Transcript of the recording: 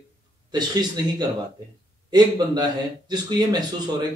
तशख़ीस नहीं करवाते। एक बंदा है जिसको ये महसूस हो रहा है।